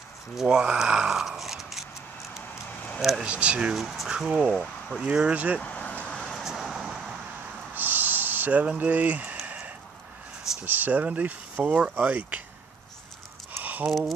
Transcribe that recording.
Wow. That is too cool. What year is it? 70 to 74 Ike. Holy.